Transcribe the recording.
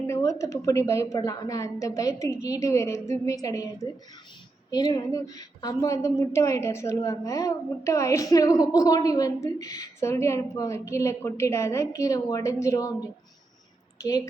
என்னவோ தப்பு பண்ணி பயப்படலாம், ஆனால் அந்த பயத்துக்கு ஈடு வேறு எதுவுமே கிடையாது. ஏன்னா வந்து அம்மா வந்து முட்டை வாங்கிட்டு வர சொல்லுவாங்க. முட்டை வாங்கிட்டு ஓடி வந்து சொல்லி அனுப்புவாங்க, கீழே கொட்டிடாத, கீழே உடஞ்சிரும் அப்படின்னு. கேட்க.